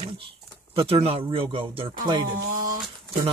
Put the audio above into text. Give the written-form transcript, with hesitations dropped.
Ones. But they're not real gold. They're plated. Aww. They're not.